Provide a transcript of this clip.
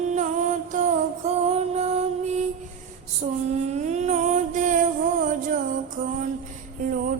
তখন আমি, শূন্য দেহ যখন।